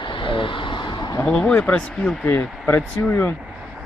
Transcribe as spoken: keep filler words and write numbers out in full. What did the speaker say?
Е, Головою профспілки працюю.